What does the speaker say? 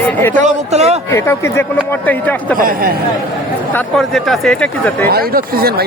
এটাও কি যে কোনো মুহূর্তে হিটে আসতে পারে? হ্যাঁ। তারপর যেটা আছে এটা কি জাতের? ভাই, এটা ফ্রিজিয়ান ভাই।